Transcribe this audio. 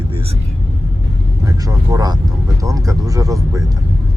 Диски. Так що акуратно, бетонка дуже розбита.